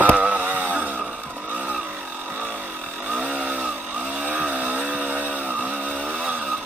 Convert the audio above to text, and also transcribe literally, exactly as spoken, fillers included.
(no speech)